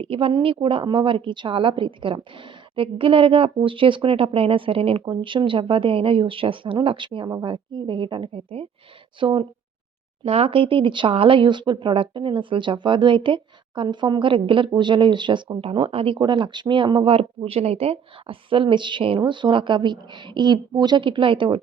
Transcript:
ఇవన్నీ కూడా అమ్మవారికి చాలా ప్రీతికరం. రెగ్యులర్గా పూజ చేసుకునేటప్పుడైనా సరే నేను కొంచెం జవ్వాది అయినా యూజ్ చేస్తాను లక్ష్మీ అమ్మవారికి వేయటానికైతే. సో నాకైతే ఇది చాలా యూస్ఫుల్ ప్రోడక్ట్. నేను అసలు జవ్వాదు అయితే కన్ఫర్మ్గా రెగ్యులర్ పూజలో యూజ్ చేసుకుంటాను. అది కూడా లక్ష్మీ అమ్మవారి పూజలు అయితే అస్సలు మిస్ చేయను. సో నాకు అవి ఈ పూజ కిట్లో అయితే.